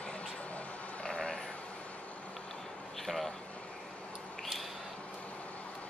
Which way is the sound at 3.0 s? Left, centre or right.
Centre.